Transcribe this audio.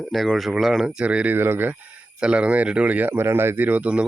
നെഗോഷ്യബിളാണ്. ചെറിയ രീതിയിലൊക്കെ സെല്ലറെ നേരിട്ട് വിളിക്കുക. അപ്പോൾ 2021.